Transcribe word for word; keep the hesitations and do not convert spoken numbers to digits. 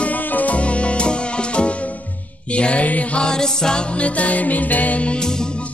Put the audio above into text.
Jeg har savnet deg, min venn.